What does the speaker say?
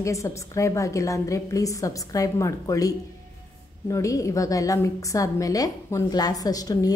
Subscribe ಆಗಿಲ್ಲ ಅಂದರೆ please subscribe ಮಾಡ್ಕೊಳ್ಳಿ. ನೋಡಿ, ಇವಾಗ ಎಲ್ಲ ಮಿಕ್ಸ್ ಆದಮೇಲೆ ಒಂದು ಗ್ಲಾಸಷ್ಟು ನೀರು.